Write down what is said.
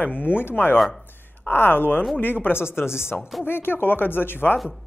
É muito maior. Ah, Luan, eu não ligo para essas transições. Então vem aqui, ó, coloca desativado.